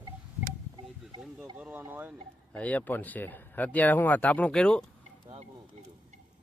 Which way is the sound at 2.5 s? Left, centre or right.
Centre.